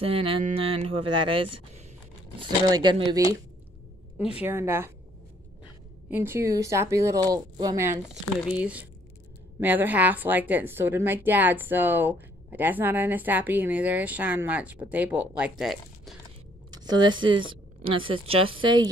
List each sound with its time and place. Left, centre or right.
0.0 s speech: centre
4.4 s speech: centre
6.0 s a woman's voice: centre
16.7 s a sound: centre
17.2 s speech: centre